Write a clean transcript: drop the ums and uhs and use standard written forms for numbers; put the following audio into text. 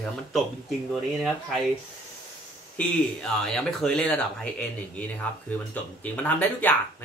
มันจบจริงๆตัวนี้นะครับ ใคร ที่ยังไม่เคยเล่นระดับ high-end อย่างนี้นะครับ คือมันจบจริงมันทำได้ทุกอย่าง